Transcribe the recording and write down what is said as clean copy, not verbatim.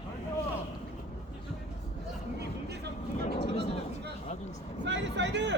사이드 사이드.